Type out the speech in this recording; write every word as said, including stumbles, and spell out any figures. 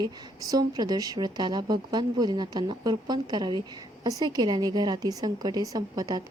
सोमप्रदोष व्रताला भगवान भोलेनाथांना अर्पण करावे. असे केल्याने घरातील संकटे संपतात.